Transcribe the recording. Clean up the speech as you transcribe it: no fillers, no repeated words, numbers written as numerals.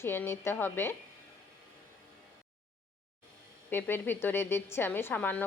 নিতে হবে। পেঁপের ভিতরে দিচ্ছি আমি সামান্য।